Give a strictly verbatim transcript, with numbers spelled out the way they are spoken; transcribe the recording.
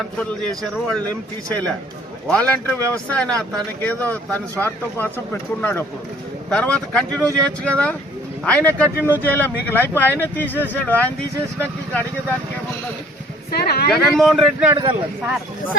ట్రాన్స్ఫర్లు చేశారు, వాళ్ళు ఏం తీసేయలే. వాలంటీర్ వ్యవస్థ ఆయన తనకేదో తన స్వార్థం కోసం పెట్టుకున్నాడు అప్పుడు. తర్వాత కంటిన్యూ చేయొచ్చు కదా, ఆయనే కంటిన్యూ చేయలే. మీకు లైఫ్ ఆయనే తీసేసాడు. ఆయన తీసేసినాక ఇంక అడిగేదానికి ఏముండదు. సార్, ఆయన జగన్మోహన్ రెడ్డిని అడగాలి.